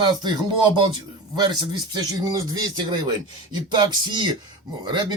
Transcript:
Global, версія 256 мінус 200 гривень. І так всі. Redmi.